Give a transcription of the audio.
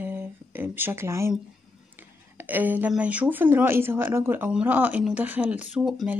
بشكل عام. لما يشوف الرائي سواء رجل أو امرأة إنه دخل سوق.